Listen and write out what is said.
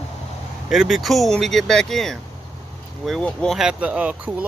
It'll be cool when we get back in. We won't have to cool